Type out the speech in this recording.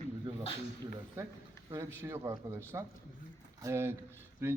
Özel olarak söylersek öyle bir şey yok arkadaşlar. Birinci